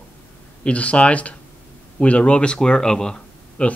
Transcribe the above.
is sized with a radius square of a